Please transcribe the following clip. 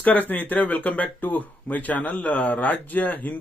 ನಮಸ್ಕಾರ ಸ್ನೇಹಿತರೆ, welcome back to my channel. ರಾಜ್ಯ ಹಿಂದೂ.